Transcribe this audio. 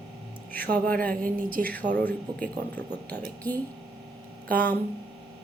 সবার আগে নিজের ষড়রিপুকে কন্ট্রোল করতে হবে। কি? কাম।